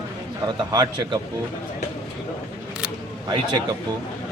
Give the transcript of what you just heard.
తర్వాత heart checkup, eye checkup.